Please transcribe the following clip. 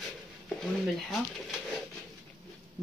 والملحه.